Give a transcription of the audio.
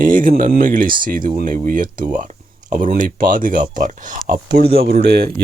அநேக நன்மைகளை செய்து உன்னை உயர்த்துவார். அவர் உன்னை பாதுகாப்பார். அப்பொழுது அவருடைய